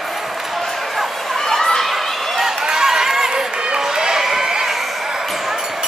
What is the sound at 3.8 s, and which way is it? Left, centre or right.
Run, centre.